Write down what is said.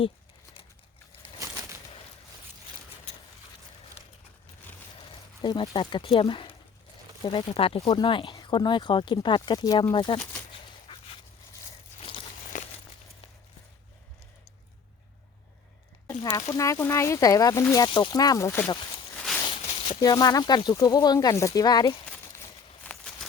เลยมาตัดกระเทียม ไปไว้ผัดให้คนน้อย คนน้อยขอกินผัดกระเทียมว่าซั่น หาคุณนาย คุณนายอยู่ไส ว่ามันเหี่ยตกน้ำแล้วซั่นดอก ปฏิว่ามา นำกัน สุคือบ่เบิ่งกัน ปฏิว่าดิ